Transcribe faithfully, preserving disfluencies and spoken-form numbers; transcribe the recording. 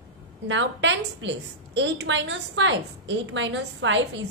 Now tens place, eight minus five. eight minus five is